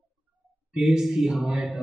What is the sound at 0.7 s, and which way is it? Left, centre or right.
A man's voice, centre.